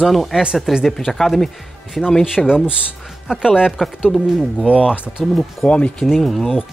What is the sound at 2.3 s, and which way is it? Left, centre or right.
Speech, centre.